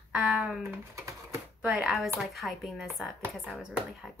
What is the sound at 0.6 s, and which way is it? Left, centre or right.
Speech, right.